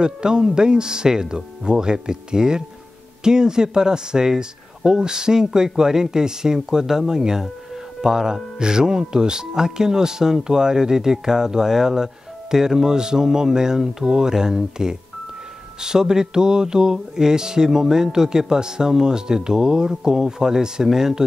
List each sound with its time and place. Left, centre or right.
0.0 s speech: right